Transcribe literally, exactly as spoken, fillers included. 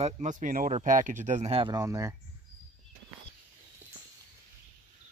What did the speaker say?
That must be an older package. It doesn't have it on there.